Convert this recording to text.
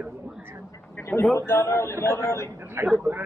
Down early, down early.